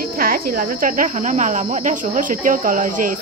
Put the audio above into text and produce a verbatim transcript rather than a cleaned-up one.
Thả chỉ là cho đó họ nó mà là mỗi đa số hết số cho có là gì.